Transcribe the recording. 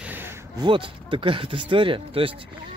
Вот такая вот история. То есть.